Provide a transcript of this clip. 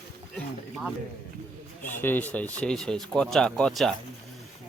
সেই সাইজ, সেই সাইজ, কচা কচা।